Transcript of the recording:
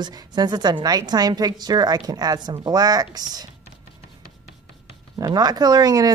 Since it's a nighttime picture, I can add some blacks. I'm not coloring it